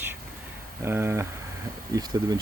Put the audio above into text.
I wtedy będzie.